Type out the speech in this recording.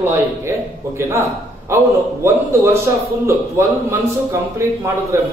ಎಂಪ್ಲಾಯಿಗೆ, ಓಕೆನಾ, ಅವನು ಒಂದು ವರ್ಷ full 12 months complete ಮಾಡಿದ್ರೆ.